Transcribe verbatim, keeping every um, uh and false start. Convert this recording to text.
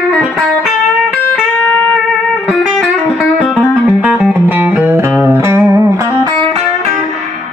(no speech)